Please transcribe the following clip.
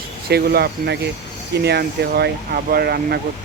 সেগুলো আপনাকে কিনে আনতে হয়, আবার রান্না করতে।